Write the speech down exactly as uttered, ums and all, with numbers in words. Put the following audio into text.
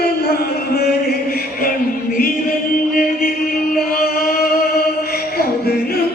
നാൾ വരെ കണ്ണിറഞ്ഞതില്ല. കഥനം.